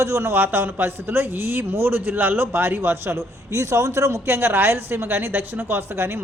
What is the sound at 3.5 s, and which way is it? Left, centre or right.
Speech, right.